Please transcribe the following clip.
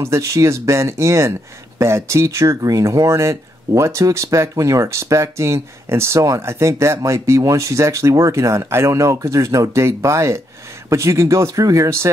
That she has been in. Bad Teacher, Green Hornet, What to Expect When You're Expecting, and so on. I think that might be one she's actually working on. I don't know because there's no date by it. But you can go through here and say,